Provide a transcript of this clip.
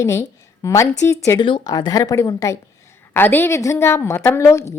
మంచి చెడులు ఆధారపడి ఉంటాయి. అదేవిధంగా మతంలో.